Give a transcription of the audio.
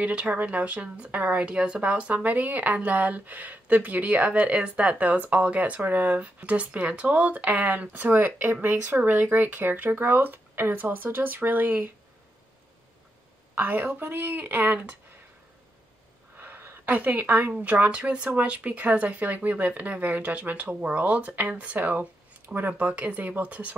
Predetermined notions or ideas about somebody, and then the beauty of it is that those all get sort of dismantled, and so it makes for really great character growth, and it's also just really eye-opening. And I think I'm drawn to it so much because I feel like we live in a very judgmental world, and so when a book is able to sort